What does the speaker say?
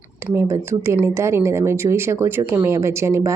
તો મેં બધું તેલ નિતારીને તમે જોઈ શકો છો કે મેં આ ભજીયાની બહાર.